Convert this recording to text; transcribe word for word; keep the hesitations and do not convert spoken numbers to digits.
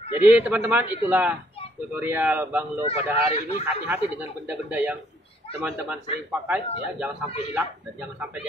Jadi teman-teman, itulah tutorial Bang Lo pada hari ini. Hati-hati dengan benda-benda yang teman-teman sering pakai ya, jangan sampai hilang dan jangan sampai.